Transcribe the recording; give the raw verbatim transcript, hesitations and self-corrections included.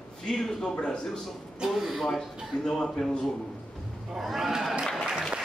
Filhos do Brasil são todos nós e não apenas o Lula.